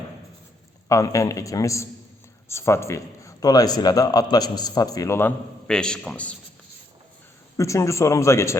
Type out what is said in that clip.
An, en ekimiz sıfat fiil. Dolayısıyla da adlaşmış sıfat fiil olan B şıkkımız. Üçüncü sorumuza geçelim.